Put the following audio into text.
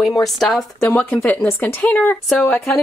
Way more stuff than what can fit in this container, so I kind of